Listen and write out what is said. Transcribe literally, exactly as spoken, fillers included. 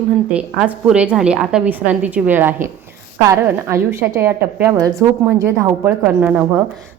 म्हणते, आज पुरे झाले, आता विश्रांतीची वेळ आहे. कारण आयुष्याच्या या टप्प्यावर झोप म्हणजे धावपळ करणं नव्हं.